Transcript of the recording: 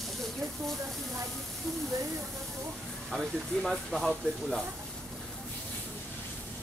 Also eher so, dass ich halt nicht tun will oder so. Habe ich das jemals behauptet, Ulla?